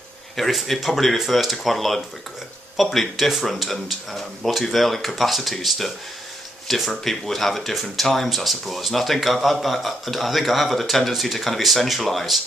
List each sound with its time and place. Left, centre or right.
0.5 s speech: centre